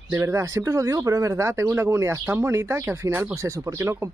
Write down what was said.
De verdad, siempre os lo digo, pero es verdad, tengo una comunidad tan bonita que al final, pues eso, ¿por qué no compartir?